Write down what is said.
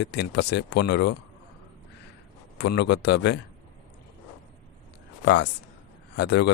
3 5 15, 15 করতে হবে 5, হাতে হবে।